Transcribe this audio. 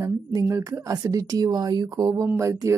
നിങ്ങൾക്ക് അസിഡിറ്റി, വായു, കോപം വരുത്തി.